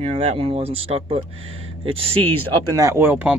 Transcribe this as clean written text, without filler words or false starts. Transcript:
You know, that one wasn't stuck, but it's seized up in that oil pump.